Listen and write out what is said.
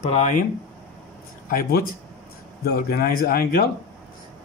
Prime, I put the organized angle.